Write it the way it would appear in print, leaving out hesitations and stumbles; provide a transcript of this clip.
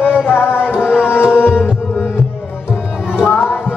रही।